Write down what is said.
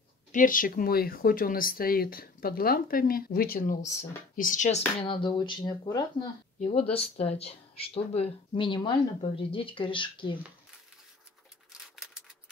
Перчик мой, хоть он и стоит под лампами, вытянулся. И сейчас мне надо очень аккуратно его достать, чтобы минимально повредить корешки.